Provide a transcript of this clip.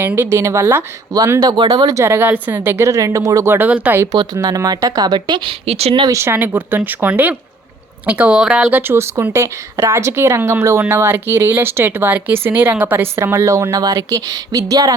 దీనివల్ల 100 గొడవలు జరగాల్సిన దగ్గర 2-3 గొడవలతో అయిపోతుందన్నమాట. కాబట్టి ఈ చిన్న విషయాన్ని గుర్తుంచుకోండి. ఇక ఓవరాల్గా చూసుకుంటే రాజకీయ రంగంలో ఉన్నవారికి, రియల్ ఎస్టేట్ వారికి, సినీ రంగ పరిశ్రమల్లో ఉన్నవారికి, విద్యా